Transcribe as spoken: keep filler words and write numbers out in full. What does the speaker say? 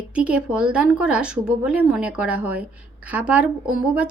ব্যক্তিকে ফলদান করা শুভ বলে মনে করা হয়। খাবার অম্বুবাচী।